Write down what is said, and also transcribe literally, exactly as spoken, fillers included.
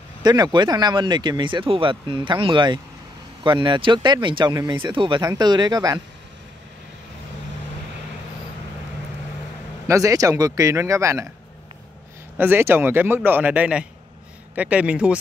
Tức là cuối tháng năm âm lịch thì mình sẽ thu vào tháng mười. Còn trước Tết mình trồng thì mình sẽ thu vào tháng tư đấy các bạn. Nó dễ trồng cực kỳ luôn các bạn ạ. Nó dễ trồng ở cái mức độ này đây này. Cái cây mình thu.